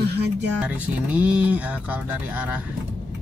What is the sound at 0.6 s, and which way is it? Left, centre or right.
Speech, centre.